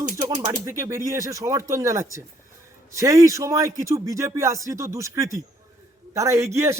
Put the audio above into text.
যখন বাড়ি থেকে বেরিয়ে এসে সমর্থন জানাচ্ছেন, সেই সময় কিছু বিজেপি আশ্রিত দুষ্কৃতী তারা এগিয়ে এসে।